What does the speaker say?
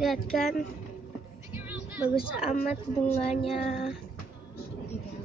Lihat kan, bagus amat bunganya.